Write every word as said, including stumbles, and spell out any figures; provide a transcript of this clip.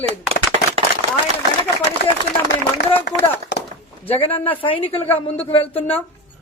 లేదు. ఆయన వెనక పనిచేస్తున్న మేమందరం కూడా జగనన్న సైనికులుగా ముందుకు వెళ్తున్నాం.